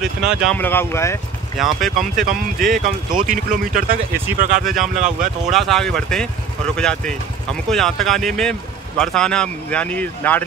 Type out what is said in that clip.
इतना जाम लगा हुआ है यहाँ पे, कम से कम 2-3 किलोमीटर तक इसी प्रकार से जाम लगा हुआ है। थोड़ा सा आगे बढ़ते हैं और रुक जाते हैं। हमको यहाँ तक आने में बरसाना यानी।